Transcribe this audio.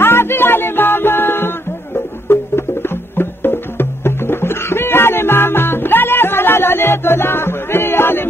Siyali mama. Siyali mama. Lale kala lale tola. Siyali.